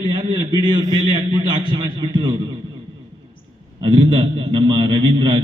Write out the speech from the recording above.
ಯಾರು BDO ಬೇಲಿ ಹಾಕ್ಬಿಟ್ಟು ಆಕ್ಷನ್ ಹಾಕ್ಬಿಟ್ಟಿರೋರು. ಅದರಿಂದ ನಮ್ಮ ರವೀಂದ್ರ.